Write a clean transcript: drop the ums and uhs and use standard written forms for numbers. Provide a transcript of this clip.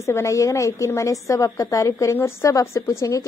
से बनाइएगा ना, यकीन मानिए सब आपका तारीफ करेंगे और सब आपसे पूछेंगे कि।